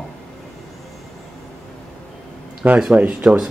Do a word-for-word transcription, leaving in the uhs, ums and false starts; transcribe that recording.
Nice, mate, you should.